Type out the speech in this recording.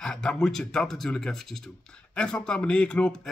Dan moet je dat natuurlijk eventjes doen. Even op de abonneerknop.